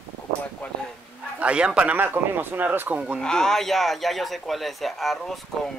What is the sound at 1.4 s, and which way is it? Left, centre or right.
Speech, centre.